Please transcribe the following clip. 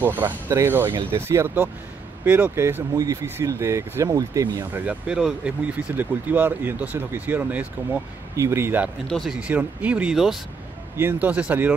Rastrero en el desierto, pero que es muy difícil de, que se llama Ultemia en realidad, pero es muy difícil de cultivar, y entonces lo que hicieron es como hibridar. Entonces hicieron híbridos y entonces salieron